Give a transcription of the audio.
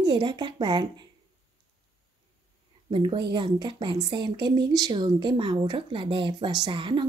Vậy đó các bạn. Mình quay gần các bạn xem cái miếng sườn, cái màu rất là đẹp và sả nó.